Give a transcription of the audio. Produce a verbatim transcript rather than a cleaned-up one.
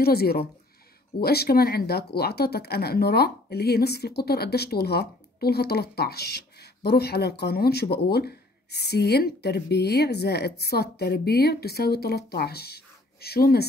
zero. وإيش كمان عندك؟ واعطيتك أنا انه را اللي هي نصف القطر قديش طولها؟ طولها ثلاثة عشر. بروح على القانون شو بقول؟ س تربيع زائد ص تربيع تساوي ثلاثة عشر. شو مس؟